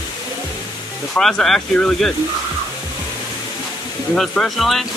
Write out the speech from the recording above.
The fries are actually really good. Because personally,